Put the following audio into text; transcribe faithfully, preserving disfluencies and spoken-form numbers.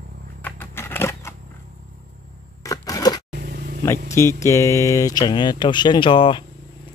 Mà chi chê chẳng trâu xuyên cho.